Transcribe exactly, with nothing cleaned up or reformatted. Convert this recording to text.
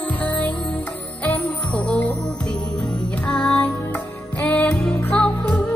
Anh, em khổ vì ai, em khóc.